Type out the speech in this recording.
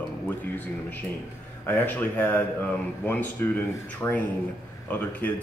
with using the machine. I actually had one student train other kids.